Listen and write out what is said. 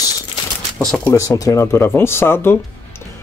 Nossa coleção Treinador Avançado.